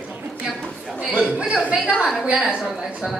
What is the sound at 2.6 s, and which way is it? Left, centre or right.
Speech, centre.